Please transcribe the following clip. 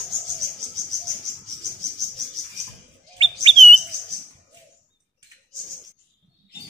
(no speech)